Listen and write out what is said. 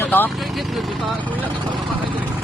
To?